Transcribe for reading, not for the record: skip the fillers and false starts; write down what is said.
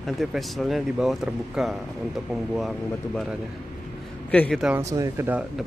Nanti vesselnya di bawah terbuka untuk membuang batu baranya. Oke, kita langsung ke depan.